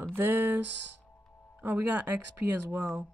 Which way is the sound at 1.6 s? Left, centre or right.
Right.